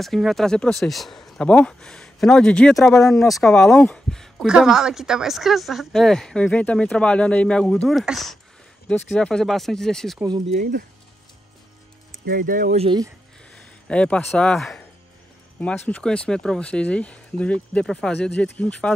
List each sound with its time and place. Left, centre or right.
0.0 s speech: centre
10.4 s speech: right
12.1 s speech: right
13.8 s speech: centre